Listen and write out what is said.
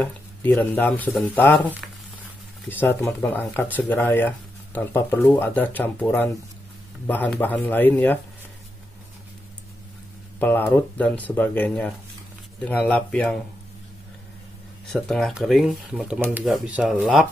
Direndam sebentar, bisa teman-teman angkat segera ya, tanpa perlu ada campuran bahan-bahan lain ya, pelarut dan sebagainya. Dengan lap yang setengah kering, teman-teman juga bisa lap.